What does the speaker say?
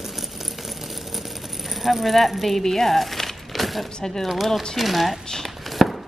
Cover that baby up. Oops, I did a little too much.